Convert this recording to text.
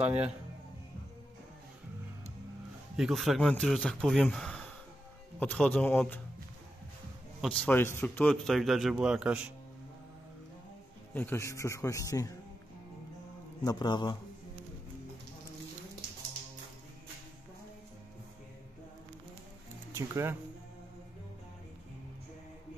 Stanie. Jego fragmenty, że tak powiem, odchodzą od swojej struktury. Tutaj widać, że była jakaś w przeszłości naprawa. Dziękuję.